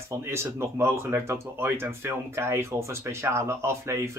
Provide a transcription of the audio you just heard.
Van: is het nog mogelijk dat we ooit een film krijgen of een speciale aflevering?